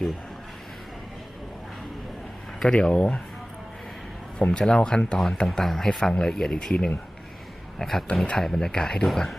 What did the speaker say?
อยู่ ก็เดี๋ยว ผมจะเล่าขั้นตอนต่างๆ ให้ฟังละเอียดอีกทีหนึ่ง นะครับ ตอนนี้ถ่ายบรรยากาศให้ดูก่อน